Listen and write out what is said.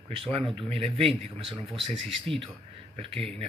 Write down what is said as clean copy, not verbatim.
Questo anno 2020 come se non fosse esistito, perché in